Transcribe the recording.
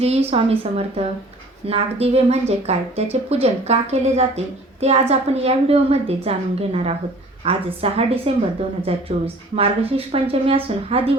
श्री स्वामी समर्थ. नागदिवे म्हणजे काय, त्याचे पूजन का केले जाते, ते आज आपण या व्हिडिओमध्ये जाणून घेणार आहोत. आज 6 डिसेंबर 2024 मार्गशीर्ष पंचमी असून हा दिवस.